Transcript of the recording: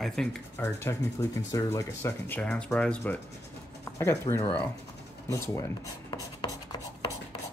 I think are technically considered like a second chance prize, but I got 3 in a row. Let's win.